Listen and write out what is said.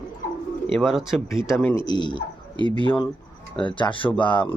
এবার হচ্ছে vitamin E, Evion 400 বা